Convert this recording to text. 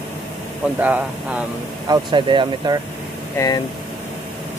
on the outside diameter, and